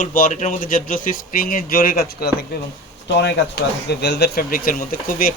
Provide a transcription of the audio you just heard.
বডিটার মধ্যে জারদোসি স্প্রিং এর জোরে কাজ করা থাকবে এবং স্টোনের কাজ করা থাকবে ভেলভেট ফেব্রিক্সের মধ্যে। খুবই।